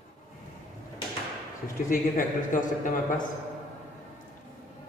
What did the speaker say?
63 के फैक्टर्स क्या हो सकते हैं हमारे पास?